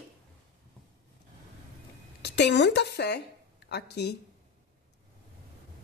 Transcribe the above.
Que tem muita fé aqui.